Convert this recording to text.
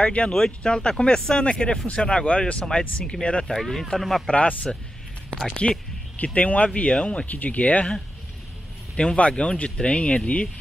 Tarde à noite, então ela está começando a querer funcionar agora, já são mais de 5:30 da tarde. A gente está numa praça aqui que tem um avião aqui de guerra, tem um vagão de trem ali.